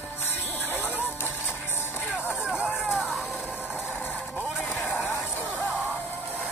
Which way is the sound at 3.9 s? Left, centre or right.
Left.